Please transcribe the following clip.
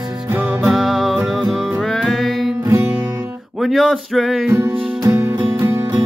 Come out of the rain when you're strange.